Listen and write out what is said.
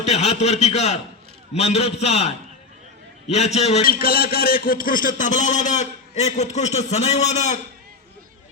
हात वरती कर. मंद्रुपचा याचे वडील कलाकार, एक उत्कृष्ट तबला वादक, एक उत्कृष्ट सनई वादक.